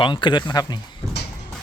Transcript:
ของขึ้นรถนะครับนี่